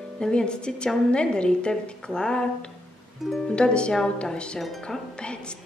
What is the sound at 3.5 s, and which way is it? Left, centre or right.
Speech, left.